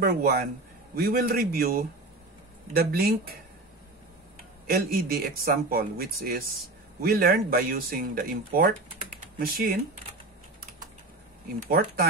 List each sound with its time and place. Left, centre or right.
0.0 s speech: right
4.6 s speech: right
11.6 s speech: right